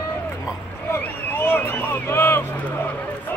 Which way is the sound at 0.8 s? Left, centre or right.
Left.